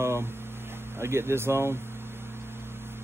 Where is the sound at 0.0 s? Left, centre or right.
Right.